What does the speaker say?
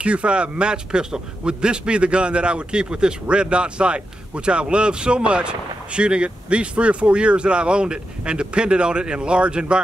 Q5 match pistol? Would this be the gun that I would keep with this red dot sight, which I've loved so much shooting it these 3 or 4 years that I've owned it and depended on it in large environments?